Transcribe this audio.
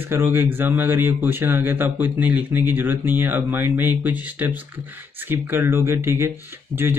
करोगे एग्जाम में अगर ये क्वेश्चन आ गया तो आपको इतनी लिखने की जरूरत नहीं है, अब माइंड में ही कुछ स्टेप्स स्किप कर लोगे, ठीक है। जो।